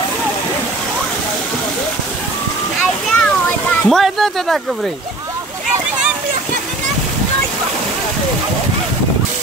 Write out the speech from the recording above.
Mai dă-te dacă vrei.